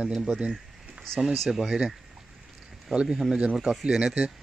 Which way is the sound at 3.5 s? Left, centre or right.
Centre.